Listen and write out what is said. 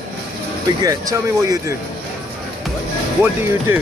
Biget, tell me what you do. What do you do?